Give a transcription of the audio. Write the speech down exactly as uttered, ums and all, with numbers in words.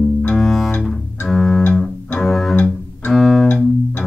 (no speech)